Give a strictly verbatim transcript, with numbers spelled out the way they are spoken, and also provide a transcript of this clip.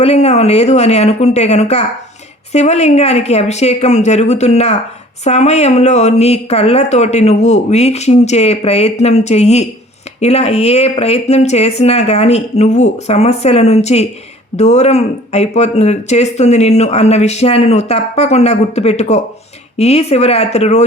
శివలింగం లేదు అని అనుకుంటే గనుక శివలింగానికి అభిషేకం జరుగుతున్న సమయంలో నీ కళ్ళతోటి నువ్వు వీక్షించే ప్రయత్నం చెయ్యి. ఇలా ఏ ప్రయత్నం చేసినా కానీ నువ్వు సమస్యల నుంచి దూరం అయిపో చేస్తుంది నిన్ను అన్న విషయాన్ని నువ్వు తప్పకుండా గుర్తుపెట్టుకో. ఈ శివరాత్రి రోజు.